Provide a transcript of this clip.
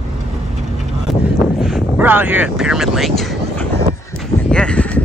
We're out here at Pyramid Lake. And yeah.